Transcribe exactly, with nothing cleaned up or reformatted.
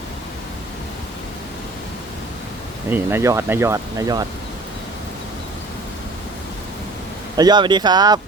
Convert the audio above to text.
นี่นายยอดนายยอดนายยอด นายยอดสวัสดีครับ